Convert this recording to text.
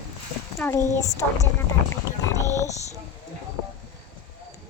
ನೋಡಿ, ಎಷ್ಟೊಂದು ಜನ ಬಂದ್ಬಿಟ್ಟಿದ್ದಾರೆ.